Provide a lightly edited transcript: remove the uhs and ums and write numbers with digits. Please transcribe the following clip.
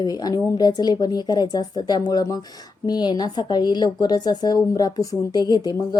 आणि उंबऱ्याचं लेपन हे करायचं असतं, त्यामुळं मग मी आहे ना सकाळी लवकरच असं उंबरा पुसून ते घेते. मग.